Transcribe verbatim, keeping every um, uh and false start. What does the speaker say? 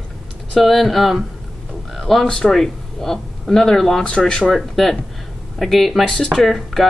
So then, um, long story, well, another long story short, that I gave, my sister got.